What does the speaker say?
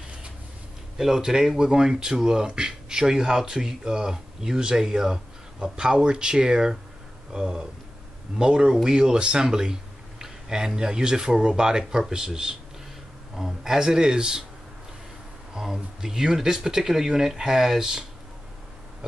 Hello, today we're going to show you how to use a Powerchair motor wheel assembly and use it for robotic purposes. As it is, this particular unit has a